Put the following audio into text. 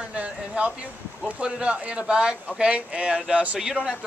And help you. We'll put it in a bag, okay? And so you don't have to.